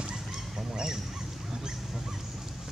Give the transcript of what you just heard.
មកមកឯង។